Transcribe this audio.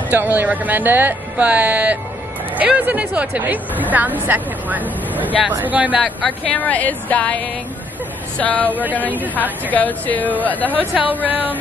Don't really recommend it, but it was a nice little activity. We found the second one. Yes, we're going back. Our camera is dying, so we're going to have to go to the hotel room.